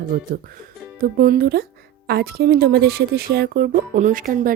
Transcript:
স্বাগত। তো বন্ধুরা, আজকে আমি তোমাদের সাথে শেয়ার করব অনুষ্ঠান বাড়ি।